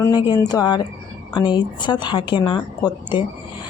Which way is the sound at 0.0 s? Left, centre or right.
Centre.